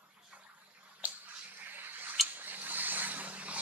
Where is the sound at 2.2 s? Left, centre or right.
Right.